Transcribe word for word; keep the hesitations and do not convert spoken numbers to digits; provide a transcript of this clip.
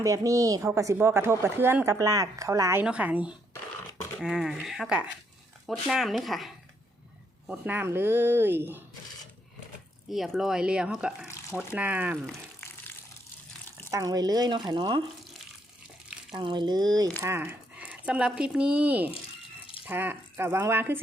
แบบนี้เขาก็สิบ่กระทบกระเทือนกับรากเขาหลายเนาะค่ะนี่ อ่าเขากะ หดน้ำเลยค่ะ หดน้ำเลย เรียบร้อยแล้วเขาก็หดน้ำ ตั้งไว้เลยเนาะค่ะเนาะ ตั้งไว้เลยค่ะสำหรับคลิปนี้ ถ้าก็หวังว่าคือ